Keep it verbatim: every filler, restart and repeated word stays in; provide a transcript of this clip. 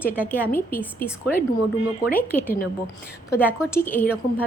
যেটাকে আমি piece piece করে ডুমো ডুমো করে কেটে নেব। তো দেখো, ঠিক এইরকমভাবে।